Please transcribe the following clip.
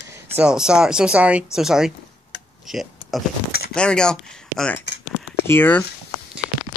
So sorry, so sorry, so sorry. Shit. Okay. There we go. Okay. Here.